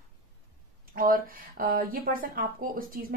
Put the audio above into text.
और ये पर्सन आपको उस चीज में